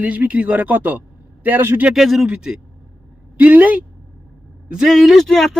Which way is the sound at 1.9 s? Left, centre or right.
Centre.